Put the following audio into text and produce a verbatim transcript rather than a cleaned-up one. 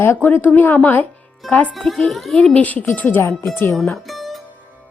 দয়া করে তুমি আমায় কাছ থেকে এর বেশি কিছু জানতে চেও না।